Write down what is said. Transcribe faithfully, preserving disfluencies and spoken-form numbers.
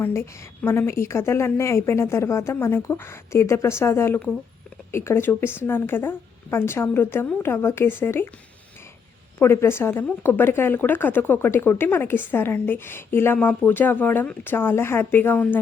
అండి. మనం ఈ కథలన్నీ అయిపోయిన తర్వాత మనకు తీర్థప్రసాదాలకు ఇక్కడ చూపిస్తున్నాను కదా, పంచామృతము, రవ్వ కేసరి, పొడి ప్రసాదము, కొబ్బరికాయలు కూడా కథకు ఒకటి కొట్టి మనకి ఇస్తారండి. ఇలా మా పూజ అవ్వడం చాలా హ్యాపీగా ఉందండి.